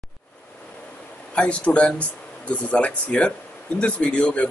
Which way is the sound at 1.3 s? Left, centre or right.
Centre.